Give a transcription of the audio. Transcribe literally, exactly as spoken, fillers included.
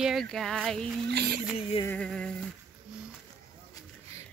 Here, guys. Yeah.